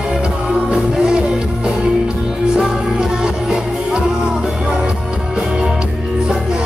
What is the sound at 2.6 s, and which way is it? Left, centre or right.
Music, centre.